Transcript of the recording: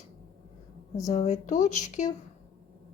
Завиточків.